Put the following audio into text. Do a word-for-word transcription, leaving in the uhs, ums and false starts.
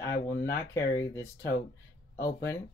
I will not carry this tote open.